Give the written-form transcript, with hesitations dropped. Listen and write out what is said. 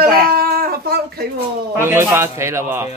啦，翻屋企喎。妹妹翻屋企啦喎。